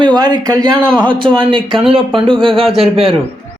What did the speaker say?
వారి కళ్యాణ మహోత్సవాన్ని కనుల పండుగగా జరిపారు.